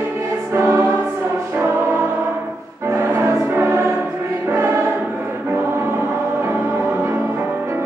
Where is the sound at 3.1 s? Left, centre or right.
Right.